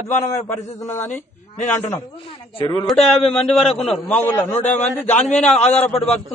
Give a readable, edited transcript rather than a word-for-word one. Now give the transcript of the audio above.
అధ్వానమైన పరిస్థితి ఉన్నదని నేను అంటున్నాను. 150 మంది వరకు ఉన్నారు మా ఊళ్ళో. 150 మంది దాని మీద ఆధారపడి బతుకుతున్నారు.